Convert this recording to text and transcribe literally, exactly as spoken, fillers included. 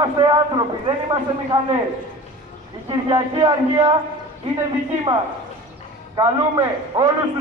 Είμαστε άνθρωποι, δεν είμαστε μηχανές. Η Κυριακή Αργία είναι δική μας. Καλούμε όλους τους